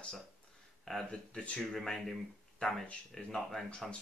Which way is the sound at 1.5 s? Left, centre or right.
Centre.